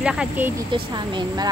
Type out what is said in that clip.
Lakad kayo dito sa amin.